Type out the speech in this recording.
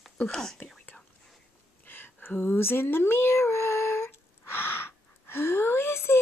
Ooh, there we go. Who's in the mirror? Who is